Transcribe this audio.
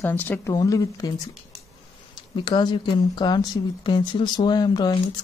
Construct only with pencil, because you can't see with pencil, so I am drawing with.